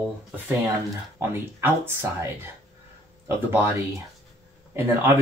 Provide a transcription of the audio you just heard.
The fan on the outside of the body, and then obviously